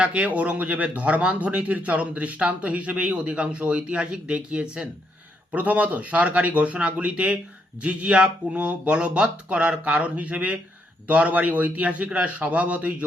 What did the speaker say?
ঔরঙ্গজেবের ধর্মান্ধ নীতির চরম দৃষ্টান্ত হিসেবেই অধিকাংশ ঐতিহাসিক দেখিয়েছেন। প্রথমত, সরকারি ঘোষণাগুলিতে জিজিয়া পুনঃবলবৎ করার কারণ হিসেবে দরবারি ঐতিহাসিকরা স্বভাবতই।